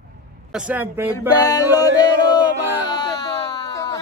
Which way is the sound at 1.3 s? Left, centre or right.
Centre.